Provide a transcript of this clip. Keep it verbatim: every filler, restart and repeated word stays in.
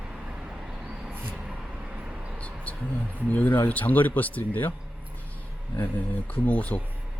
자, 여기는 아주 장거리 버스들인데요. 에, 금호고속.